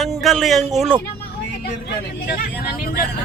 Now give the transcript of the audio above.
Tanggal ang ulo. Nindot.